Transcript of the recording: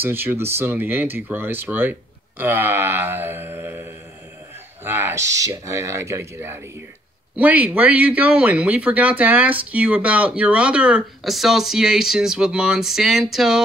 Since you're the son of the Antichrist, right? Shit. I gotta get out of here. Wait, where are you going? We forgot to ask you about your other associations with Monsanto.